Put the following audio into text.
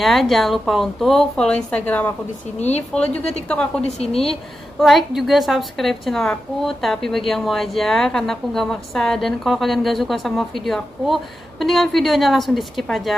Jangan lupa untuk follow Instagram aku di sini, follow juga TikTok aku di sini, like juga subscribe channel aku. Tapi bagi yang mau aja, karena aku nggak maksa. Dan kalau kalian nggak suka sama video aku, mendingan videonya langsung di skip aja.